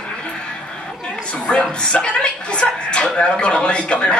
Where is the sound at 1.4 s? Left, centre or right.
Left.